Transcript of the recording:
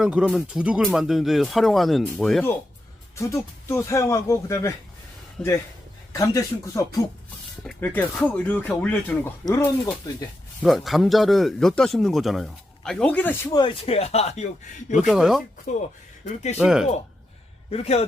그러면 두둑을 만드는데 활용하는 거예요? 두둑도 사용하고 그다음에 이제 감자 심고서 북 이렇게 흙 이렇게 올려주는 거 이런 것도 이제. 그러니까 감자를 엿다 심는 거잖아요. 아, 여기다 심어야지. 아, 여기다가요? 심고 이렇게 심고 이렇게.